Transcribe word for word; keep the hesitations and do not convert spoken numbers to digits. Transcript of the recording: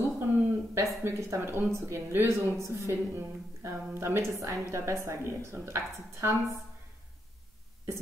Versuchen, bestmöglich damit umzugehen, Lösungen zu finden, ähm, damit es einem wieder besser geht. Und Akzeptanz ist